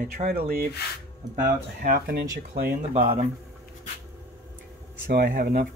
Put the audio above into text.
I try to leave about a half an inch of clay in the bottom so I have enough